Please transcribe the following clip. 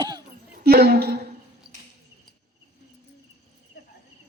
Mhalungi.